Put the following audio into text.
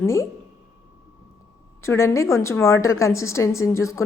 చూడండి, కొంచెం వాటర్ కన్సిస్టెన్సీని చూసుకుని.